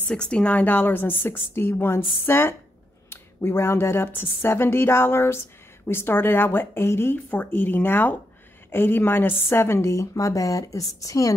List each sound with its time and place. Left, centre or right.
0.1 s a woman's voice: centre; by 11.3 s left